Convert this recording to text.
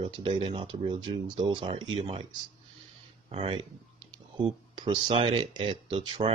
Today. They're not the real Jews. Those are Edomites. All right, who presided at the